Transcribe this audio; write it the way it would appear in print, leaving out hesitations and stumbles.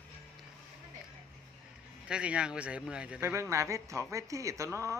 จักสิย่างไปไสเมื่อยจะ ไปเบิ่งหน้าเวทถอกเวทีตัวเนาะ